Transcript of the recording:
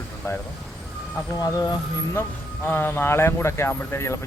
ഇട്ടിട്ടുണ്ടായിരുന്നു. അപ്പം അത് ഇന്നും നാളെയും കൂടെ ഒക്കെ ആകുമ്പോഴത്തേക്ക് ചിലപ്പോൾ.